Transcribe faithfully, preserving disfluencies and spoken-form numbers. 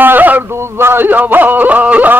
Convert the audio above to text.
هەردوو زایەوە.